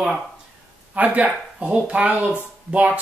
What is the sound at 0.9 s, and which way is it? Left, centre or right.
Speech, right.